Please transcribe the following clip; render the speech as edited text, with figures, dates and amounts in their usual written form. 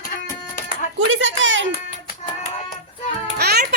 20 second. আর।